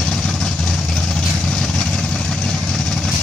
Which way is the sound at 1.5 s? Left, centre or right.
Centre.